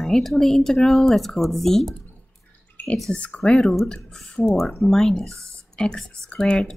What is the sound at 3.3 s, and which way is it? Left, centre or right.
A woman's voice, centre.